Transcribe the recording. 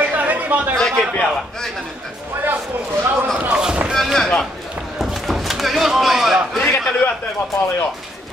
Sekin vielä. Töitä nyt. Lyö, lyö. Lyö just noin. Liikettä lyöntejä vaan paljon.